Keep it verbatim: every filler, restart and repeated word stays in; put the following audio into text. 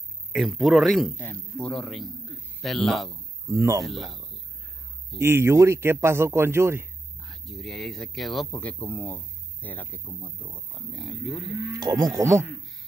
En puro ring. En puro ring. Pelado. No. Pelado, sí. ¿Y Yuri? ¿Qué pasó con Yuri? Ah, Yuri ahí se quedó porque como era que como es brujo también el Yuri. ¿Cómo, cómo?